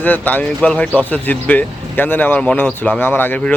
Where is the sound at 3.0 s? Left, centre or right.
Left.